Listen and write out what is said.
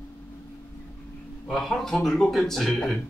아, 하루 더 늙었겠지.